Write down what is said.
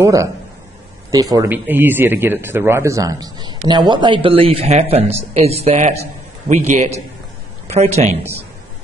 Shorter. Therefore, it'll be easier to get it to the ribosomes. Now, what they believe happens is that we get proteins.